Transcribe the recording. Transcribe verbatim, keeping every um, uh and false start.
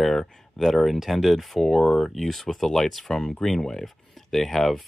That are intended for use with the lights from Greenwave. They have